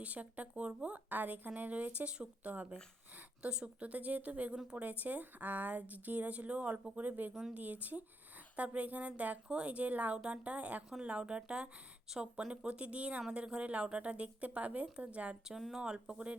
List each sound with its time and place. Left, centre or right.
0.0 s speech: right
3.4 s speech: centre
3.8 s speech: right
15.8 s speech: centre